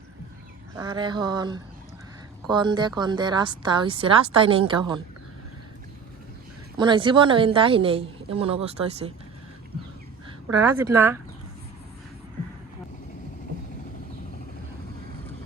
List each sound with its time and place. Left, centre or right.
0.8 s a woman's voice: centre
6.7 s a woman's voice: centre
10.8 s a woman's voice: centre